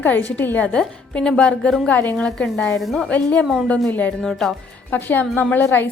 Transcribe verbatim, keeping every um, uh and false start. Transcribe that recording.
കഴിച്ചിട്ടില്ല അത്. പിന്നെ ബർഗറും കാര്യങ്ങളൊക്കെ ഉണ്ടായിരുന്നു. വലിയ എമൗണ്ട് ഒന്നും ഇല്ലായിരുന്നു കേട്ടോ. പക്ഷേ നമ്മൾ റൈസ്.